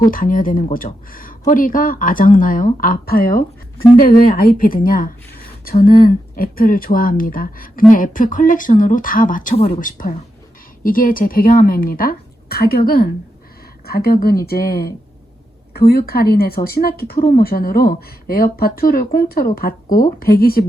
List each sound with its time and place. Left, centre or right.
0.0 s speech: left